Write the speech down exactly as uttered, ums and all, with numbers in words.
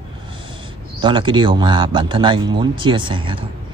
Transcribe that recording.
Đó là cái điều mà bản thân anh muốn chia sẻ thôi.